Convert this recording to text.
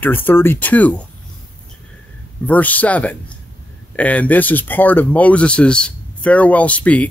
32, verse 7. And this is part of Moses' farewell speech.